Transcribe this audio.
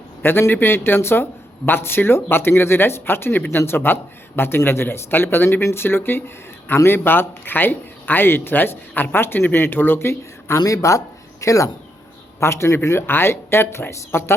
Present indefinite tense ভাত ছিল, ভাত ইংরেজি rice. Past indefinite tense ভাত, ভাত ইংরেজি রাইস। তাহলে প্রেজেন্ট ইনডিফিনিট ছিল কি? আমি ভাত খাই, I eat rice. R past indefinite হলো কি? আমি ভাত খেলাম, past indefinite I ate rice. অর্থাৎ।